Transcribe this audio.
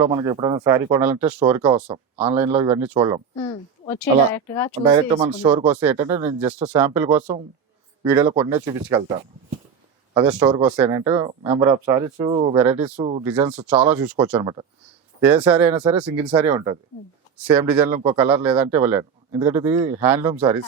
మనకి ఎప్పుడైనా శారీ కొనాలంటే స్టోర్కే వస్తాం, ఆన్లైన్లో ఇవన్నీ చూడలేం. వచ్చి డైరెక్ట్ గా చూసి డైరెక్ట్ మన స్టోర్కి వస్తే ఏంటంటే నేను జస్ట్ శాంపిల్ కోసం వీడియోలో కొన్నే చూపించగలుగుతాను. అదే స్టోర్కి వస్తే ఏంటంటే number of saris, varieties, designs చాలా చూసుకోవచ్చు అనమాట. ఏ శారీ అయినా సరే సింగిల్ శారీ ఉంటుంది. సేమ్ డిజైన్లో ఇంకో కలర్ లేదంటే ఇవ్వలేను, ఎందుకంటే ఇది హ్యాండ్లూమ్ శారీస్.